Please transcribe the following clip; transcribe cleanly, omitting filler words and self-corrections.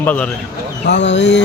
বাজারে? বাজারে।